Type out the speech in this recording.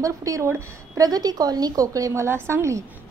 100 फुटी रोड, प्रगती कॉलनी, कोकळेमळा, सांगली.